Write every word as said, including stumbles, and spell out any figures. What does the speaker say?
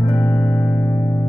(no speech)